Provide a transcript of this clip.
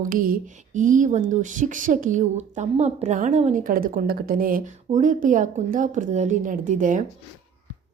ಹೋಗಿ ಈ ಒಂದು ಶಿಕ್ಷಕಿಯು ತಮ್ಮ ಪ್ರಾಣವನ್ನೇ ಕಳೆದುಕೊಂಡ ಘಟನೆ ಉಡುಪಿಯ ಕುಂದಾಪುರದಲ್ಲಿ ನಡೆದಿದೆ.